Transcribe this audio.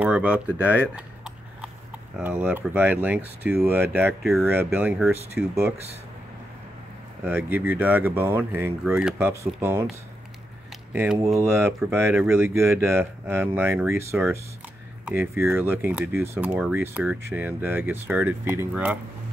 More about the diet, I'll provide links to Dr. Billinghurst's two books, Give Your Dog a Bone and Grow Your Pups with Bones. And we'll provide a really good online resource if you're looking to do some more research and get started feeding raw.